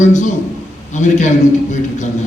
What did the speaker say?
ஸ்டூடெண்ட்ஸும் அமெரிக்காவை நோக்கி போயிட்டு இருக்காங்க.